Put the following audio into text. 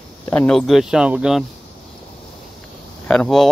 That no good son of a gun. Had him for a